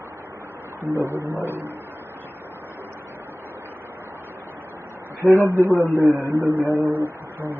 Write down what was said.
இந்த மாதிரி ஷேடப்தி கூட அந்த ரெண்டு யாரோ.